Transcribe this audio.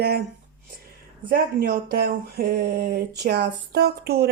Zagniotę ciasto, które